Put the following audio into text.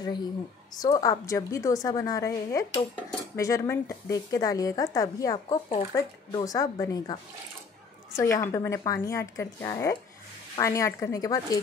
रही हूँ। सो आप जब भी डोसा बना रहे हैं तो मेजरमेंट देख के डालिएगा, तभी आपको परफेक्ट डोसा बनेगा। सो यहाँ पे मैंने पानी ऐड कर दिया है। पानी ऐड करने के बाद एक